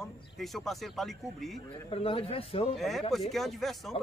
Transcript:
Tem seu parceiro pra lhe cobrir. Pra nós é uma diversão. É, pô, isso aqui é uma diversão.